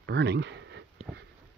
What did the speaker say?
Burning.